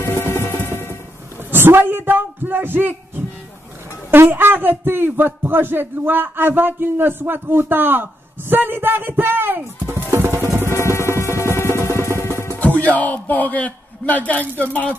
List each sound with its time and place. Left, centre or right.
0.0 s music: left
1.5 s a sound: right
4.1 s a man's voice: right
10.1 s music: right
10.7 s music: left
12.5 s a man's voice: left